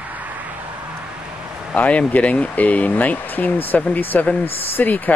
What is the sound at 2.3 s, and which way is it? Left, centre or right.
Speech, left.